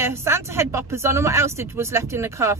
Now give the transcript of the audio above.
Santa had boppers on, and what else was left in the car?